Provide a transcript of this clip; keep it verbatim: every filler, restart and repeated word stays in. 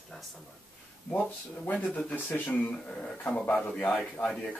last summer. What, when did the decision uh, come about, or the idea